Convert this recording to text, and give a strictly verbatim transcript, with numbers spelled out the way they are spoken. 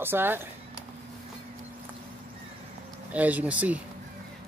Outside, as you can see.